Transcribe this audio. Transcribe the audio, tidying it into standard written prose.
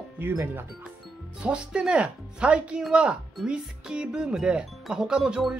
有名になっています。そしてね、最近はウイスキーブームで、他の蒸留